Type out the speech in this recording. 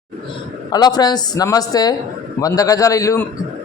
Hello friends, నమస్తే. 100 గజాల ఇల్లు.